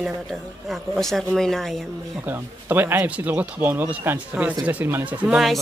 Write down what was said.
महिनाबाट आएको, असारको महिना आएँ म यहाँ। तपाईँ आएपछि लगभग थप आउनुभयो, पछि कान्छी यसरी चाहिँ श्रीमानले चाहिँ। म।